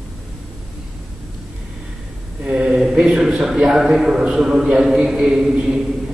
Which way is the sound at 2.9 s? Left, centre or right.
Centre.